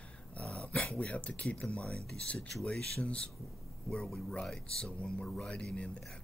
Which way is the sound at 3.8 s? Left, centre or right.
Centre.